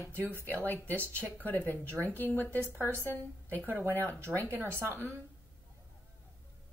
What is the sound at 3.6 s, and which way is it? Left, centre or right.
Speech, right.